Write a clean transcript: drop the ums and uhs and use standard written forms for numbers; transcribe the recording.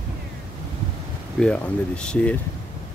We are under the shade.